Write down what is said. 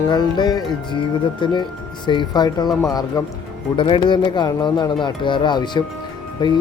ഞങ്ങളുടെ ജീവിതത്തിന് സേഫായിട്ടുള്ള മാർഗം ഉടനടി തന്നെ കാണണമെന്നാണ് നാട്ടുകാരുടെ ആവശ്യം. അപ്പോൾ ഈ